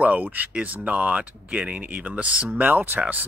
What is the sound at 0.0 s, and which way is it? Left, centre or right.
Speech, right.